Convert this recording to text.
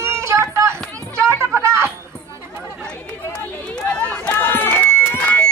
चोट चोट बगा।